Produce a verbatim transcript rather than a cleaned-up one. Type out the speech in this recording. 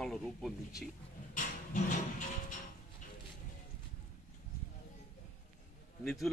రూపొందించి నిధుల.